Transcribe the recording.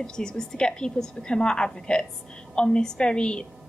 Was to get people to become our advocates on this very